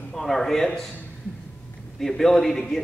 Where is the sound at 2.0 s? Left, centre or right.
Centre.